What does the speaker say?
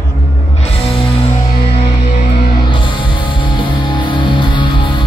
(no speech)